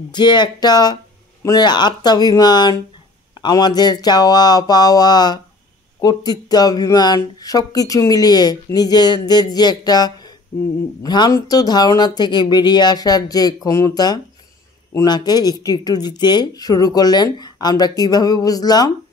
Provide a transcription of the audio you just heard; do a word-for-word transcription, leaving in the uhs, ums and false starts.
যে একটা মানে আত্মাভিমান, আমাদের চাওয়া পাওয়া, কর্তৃত্ব অভিমান, সব কিছু মিলিয়ে নিজেদের যে একটা ভ্রান্ত ধারণা থেকে বেরিয়ে আসার যে ক্ষমতা, ওনাকে একটু একটু দিতে শুরু করলেন। আমরা কিভাবে বুঝলাম?